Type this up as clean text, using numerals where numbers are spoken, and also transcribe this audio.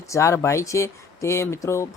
ચાર ભાઈ છે તે મિત્રો.